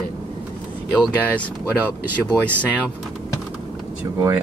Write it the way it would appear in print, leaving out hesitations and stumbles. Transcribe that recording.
Yo guys, what up? It's your boy Sam. It's your boy.